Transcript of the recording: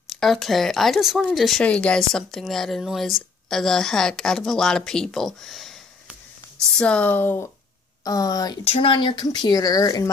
Okay, I just wanted to show you guys something that annoys the heck out of a lot of people. So, you turn on your computer. In